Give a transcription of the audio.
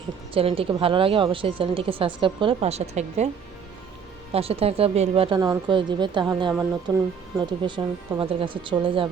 চ্যানেলটিকে ভালো লাগে অবশ্যই চ্যানেলটিকে সাবস্ক্রাইব করে পাশে থাকবে, পাশে থাকা bell button on করে দিবে, তাহলে আমার নতুন নোটিফিকেশন তোমাদের কাছে চলে যাবে।